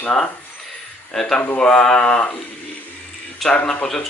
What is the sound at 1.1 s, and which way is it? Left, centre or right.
Speech, centre.